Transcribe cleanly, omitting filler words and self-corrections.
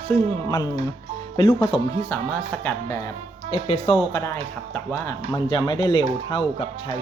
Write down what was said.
ซึ่งมันเป็นลูกผสมที่สามารถสกัดแบบเอสเปรสโซ่ก็ได้ครับ แต่ว่ามันจะไม่ได้เร็วเท่ากับใช้